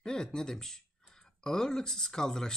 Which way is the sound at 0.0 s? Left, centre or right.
Centre.